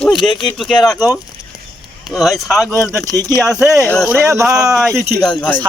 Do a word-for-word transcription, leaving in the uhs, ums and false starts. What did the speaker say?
ওই দেখি একটু কিরকম। ও ভাই, ছাগল তো ঠিকই আছে। ওরে ভাই, ঠিক আছে ভাই।